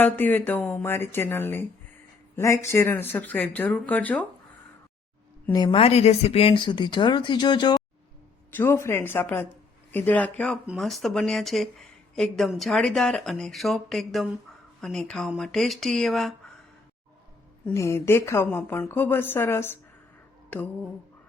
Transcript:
આવતી હોય તો મારી ચેનલને લાઇક, શેર અને સબસ્ક્રાઈબ જરૂર કરજો ને મારી રેસીપી એન્ડ સુધી જરૂરથી જોજો. જુઓ ફ્રેન્ડ્સ, આપણા ઈદડા કેવા મસ્ત બન્યા છે, એકદમ જાળીદાર અને સોફ્ટ એકદમ અને ખાવામાં ટેસ્ટી એવા ને દેખાવમાં પણ ખૂબ જ સરસ. તો.